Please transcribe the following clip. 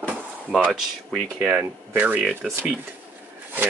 much we can vary the speed.